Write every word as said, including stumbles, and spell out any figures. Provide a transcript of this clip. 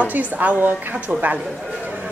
What is our cultural value?